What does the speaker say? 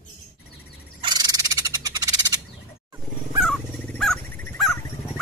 (no speech)